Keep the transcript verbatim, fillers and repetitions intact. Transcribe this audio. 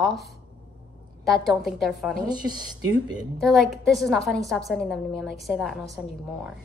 Off that don't think they're funny. It's just stupid. They're like, this is not funny, stop sending them to me. I'm like, say that and I'll send you more.